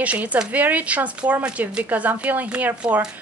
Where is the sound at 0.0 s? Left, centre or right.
Centre.